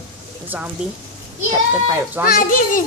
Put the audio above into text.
Zombie. Captain Pirate Zombie. This is.